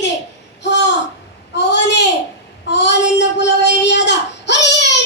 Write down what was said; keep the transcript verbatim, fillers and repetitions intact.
ಹಾ, ಅವನೇ ಆ ನನ್ನ ಕುಲವೈರಿಯಾದ ಹರಿಯೇ.